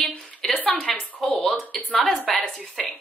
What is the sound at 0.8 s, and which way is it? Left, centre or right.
Speech, left.